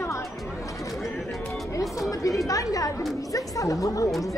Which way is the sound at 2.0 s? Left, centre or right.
Left.